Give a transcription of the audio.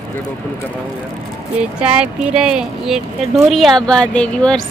Gate open कर रहा हूँ यार। ये चाय पी रहे हैं, ये नूरी आबाद है व्यूअर्स।